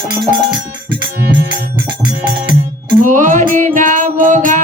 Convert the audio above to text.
হরি নাম।